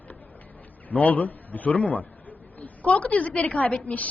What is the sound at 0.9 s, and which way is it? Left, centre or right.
A man's voice, left.